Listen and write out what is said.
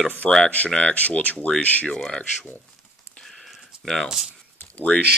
Of fraction actual, it's ratio actual. Now, ratio.